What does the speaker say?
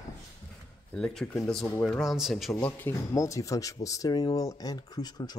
Electric windows all the way around, central locking, multifunctional steering wheel, and cruise control.